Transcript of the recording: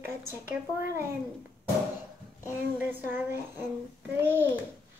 A checkerboard and the rabbit in 3.